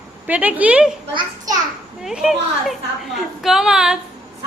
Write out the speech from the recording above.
পেটে কি? কমাস।